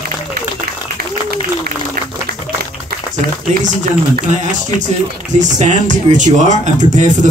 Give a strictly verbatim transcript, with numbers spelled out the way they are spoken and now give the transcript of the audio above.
So, ladies and gentlemen, can I ask you to please stand, which you are, and prepare for the